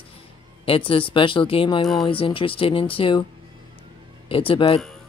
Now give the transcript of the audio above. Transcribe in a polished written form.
It's a special game I'm always interested into. It's about